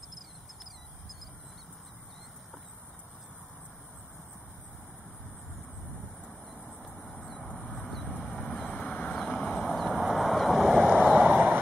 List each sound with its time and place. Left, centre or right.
6.2 s vehicle: centre
7.6 s vehicle: left
9.2 s a sound: left
9.7 s vehicle: centre
10.9 s vehicle: right